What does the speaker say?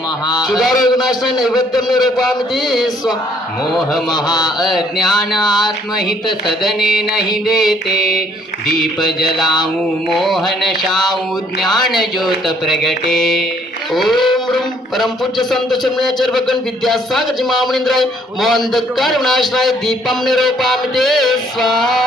क्षुधारोगनाशनाय नैवेद्यं निरूपयामिति स्वाहा. मोह महा अज्ञान आत्महित सदने नहीं देते, दीप जलाऊ मोहन शाऊ ज्ञान ज्योत प्रगटे. ओम रुम परम पूज्य संत शरण्याचार्य भगवान विद्यासागर जी महामुनींद्राय मोह अंधकार विनाशनाय दीपम निरूपयामिति स्वाहा.